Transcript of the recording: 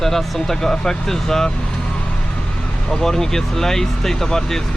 Teraz są tego efekty, że obornik jest leisty i to bardziej jest